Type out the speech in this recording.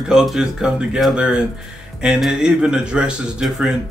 Cultures come together, and it even addresses different